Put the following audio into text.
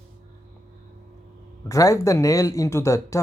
Drive the nail into the